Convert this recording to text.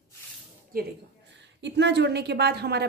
ये देखो, इतना जोड़ने के बाद हमारा।